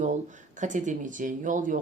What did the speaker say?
Yol, kat edemeyeceğin yol yok.